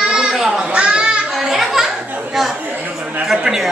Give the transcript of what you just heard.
Cut பண்ணி.